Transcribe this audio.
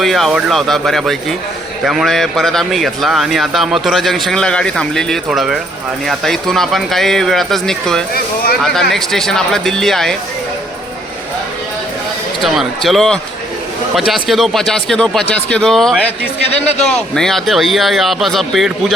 तोही आवडला होता बऱ्यापैकी, त्यामुळे परत आम्ही घेतला. आणि आता मथुरा जंक्शनला गाडी थांबलेली आहे थोडा वेळ आणि आता इथून आपण काही वेळातच निघतोय. आता नेक्स्ट स्टेशन आपलं दिल्ली आहे. कस्टमर, चलो, 50 के दो, 50 के दो, 50 के दो. 30 के देना तो. नहीं आते भैया, यहाँ पर सब पेट पूजा.